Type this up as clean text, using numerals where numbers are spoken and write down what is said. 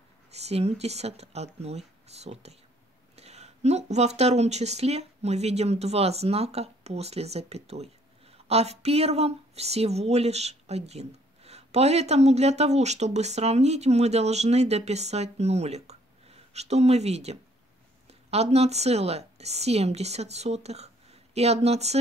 71 сотой. Ну, во втором числе мы видим два знака после запятой, а в первом всего лишь один. Поэтому для того, чтобы сравнить, мы должны дописать нолик. Что мы видим? 1,70 и 1.